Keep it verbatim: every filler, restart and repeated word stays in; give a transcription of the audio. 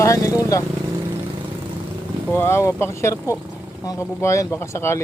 Bahay ni Lola. Kawawa, pakishare po mga kababayan, baka sakali.